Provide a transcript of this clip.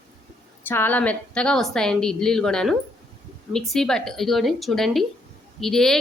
చాలా మెత్తగా వస్తాయండి ఇడ్లీలు కూడాను. మిక్సీ బట్ ఇదిగోండి చూడండి, ఇదే.